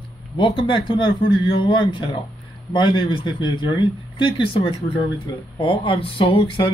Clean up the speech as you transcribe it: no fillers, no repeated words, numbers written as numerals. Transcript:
Welcome back to another food review on the channel. My name is Nick Mangione. Thank you so much for joining me today. Oh, I'm so excited.